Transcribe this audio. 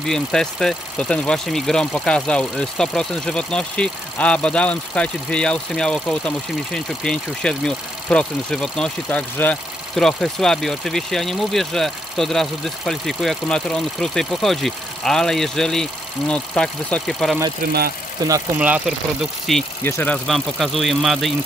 Robiłem testy, to ten właśnie mi Grom pokazał 100% żywotności, a badałem, słuchajcie, dwie Jousty miało około tam 85-7% żywotności, także trochę słabiej. Oczywiście ja nie mówię, że to od razu dyskwalifikuje akumulator, on krócej pochodzi, ale jeżeli no, tak wysokie parametry ma ten akumulator produkcji, jeszcze raz Wam pokazuję, Made in